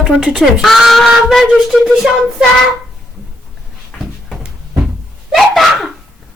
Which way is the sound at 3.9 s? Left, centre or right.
Left.